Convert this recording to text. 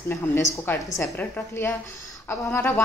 में हमने इसको काट के सेपरेट रख लिया है। अब हमारा।